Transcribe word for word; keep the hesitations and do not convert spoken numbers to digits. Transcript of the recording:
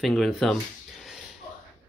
Finger and thumb.